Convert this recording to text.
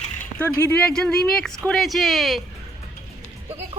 তোর ভিডিও একজন রিমিক্স করেছে। তোকে।